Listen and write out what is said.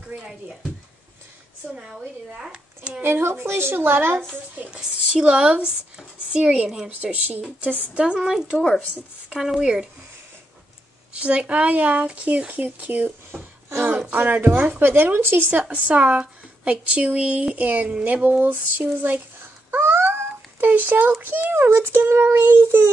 Great idea. So now we do that. And hopefully she'll let us. She loves Syrian hamsters. She just doesn't like dwarfs. It's kind of weird. She's like, oh yeah, cute, cute, cute, on our dwarf. But then when she saw like Chewy and Nibbles, she was like, oh, they're so cute. Let's give them a raisin.